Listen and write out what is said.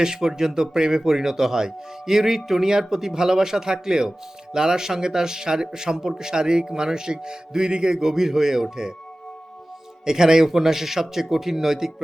শেষ পর্যন্ত প্রেমে পরিণত হয়। ইউরি টোনিয়ার প্রতি ভালোবাসা থাকলেও লারার সঙ্গে তার সম্পর্ক শারীরিক, মানসিক দুই দিকে গভীর হয়ে ওঠে। এখানে এই উপন্যাসের সবচেয়ে কঠিন নৈতিক।